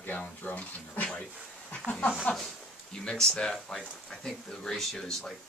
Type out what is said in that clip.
Gallon drums, and they're white. And you mix that, like, I think the ratio is like